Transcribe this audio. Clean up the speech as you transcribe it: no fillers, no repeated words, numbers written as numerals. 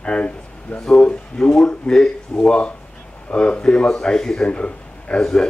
And so you would make Goa a famous IT center as well.